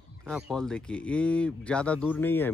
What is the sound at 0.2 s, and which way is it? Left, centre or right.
Speech, centre.